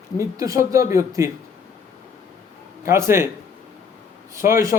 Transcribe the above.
মৃত্যুশয্যা ব্যক্তির কাছে 600।